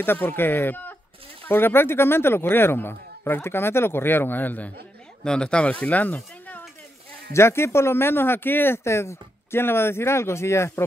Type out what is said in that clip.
Porque prácticamente lo corrieron, va. Prácticamente lo corrieron a él de donde estaba alquilando. Ya aquí, por lo menos aquí, ¿quién le va a decir algo? Si ya es